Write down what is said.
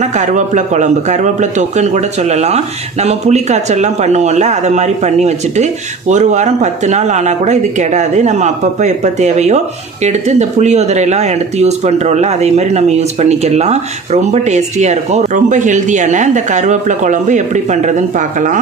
கருவேப்பிலை குழம்பு, கருவேப்பிலை தொக்குன்னு கூட சொல்லலாம். நம்ம புளிக்காய்ச்சல்லாம் பண்ணுவோம்ல, அதை மாதிரி பண்ணி வச்சுட்டு ஒரு வாரம் 10 நாள் ஆனால் கூட இது கெடாது. நம்ம அப்பப்போ எப்போ தேவையோ எடுத்து இந்த புளியோதரையெல்லாம் எடுத்து யூஸ் பண்ணுறோம்ல, அதே மாதிரி நம்ம யூஸ் பண்ணிக்கலாம். ரொம்ப டேஸ்டியாக இருக்கும். ரொம்ப ஹெல்த்தியான இந்த கருவேப்பிலை குழம்பு எப்படி பண்ணுறதுன்னு பார்க்கலாம்.